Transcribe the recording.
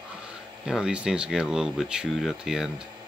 You know, these things get a little bit chewed at the end.